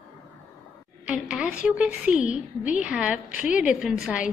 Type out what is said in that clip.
And as you can see, we have three different sizes.